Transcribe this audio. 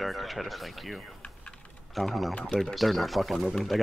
Dark and try to flank you. Oh no, they're not fucking moving. They